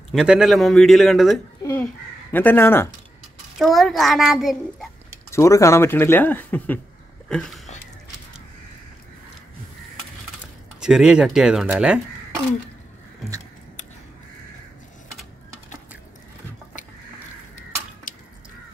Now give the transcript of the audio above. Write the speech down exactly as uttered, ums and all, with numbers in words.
ഇങ്ങനെ തന്നെയല്ലേ മോൻ വീഡിയോയിൽ കണ്ടത്? ഇങ്ങനെ തന്നെയാണോ? ചോറ് കാണാതില്ല. ചോറ് കാണാൻ പറ്റണില്ല. ചെറിയ ചട്ടി ആയതുകൊണ്ടല്ലേ?